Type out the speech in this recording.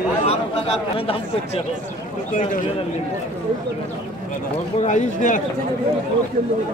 দাম করছে।